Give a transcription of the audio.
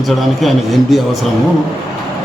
ఆయన ఎండి అవసరము.